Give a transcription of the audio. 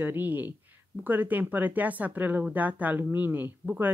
Bucură-te, Împărăteasa prelăudată a luminii. Bucură.